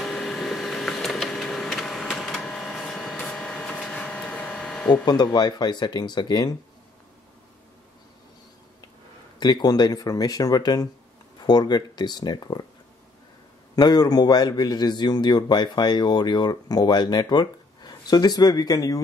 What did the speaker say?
Open the Wi-Fi settings again. Click on the information button, forget this network. Now your mobile will resume your Wi-Fi or your mobile network. So this way we can use